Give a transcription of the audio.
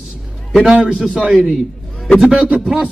In Irish society. It's about the